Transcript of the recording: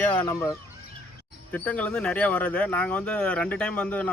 நம்ம திட்டங்கள் வந்து நிறையா வருது. நாங்கள் வந்து 2 டைம் வந்து.